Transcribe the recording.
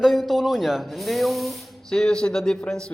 Yung tulo niya, hindi yung, see, you see the difference.